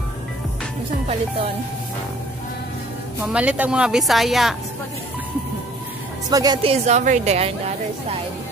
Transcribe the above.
Unsang paliton? Mamalit ang mga Bisaya. Spaghetti is over there on the other side.